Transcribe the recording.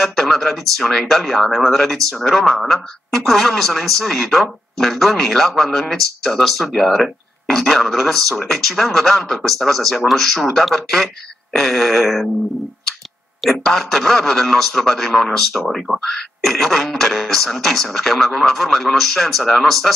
È una tradizione italiana, è una tradizione romana in cui io mi sono inserito nel 2000 quando ho iniziato a studiare il diametro del Sole, e ci tengo tanto che questa cosa sia conosciuta perché è parte proprio del nostro patrimonio storico ed è interessantissima perché è una forma di conoscenza della nostra